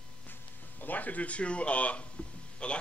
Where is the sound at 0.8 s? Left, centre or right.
Left.